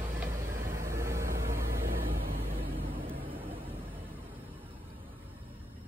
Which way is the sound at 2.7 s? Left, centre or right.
Right.